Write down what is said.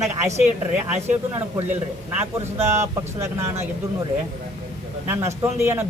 ನನಗೆ ಆಸೆ ಇಟ್ರಿ, ಆಸೆ ಇಟ್ಟು ನನಗೆ ಕೊಡಲಿಲ್ಲ ರೀ. 4 ವರ್ಷದ ಪಕ್ಷದಾಗ ನಾನು ಇದ್ರು ರೀ, ನಾನು ಅಷ್ಟೊಂದು ಏನು.